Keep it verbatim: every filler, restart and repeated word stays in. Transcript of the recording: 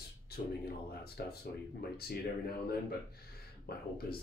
Swimming and all that stuff, so you might see it every now and then, but my hope is.